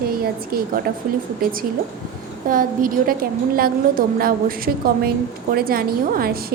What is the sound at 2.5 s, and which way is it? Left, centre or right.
A woman's voice, right.